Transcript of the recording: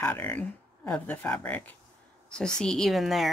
Pattern of the fabric. So see, even there,